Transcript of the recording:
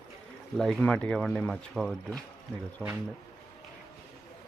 Like మటుకు ఇవ్వండి, మర్చిపోవద్దు. ఇక చూడండి.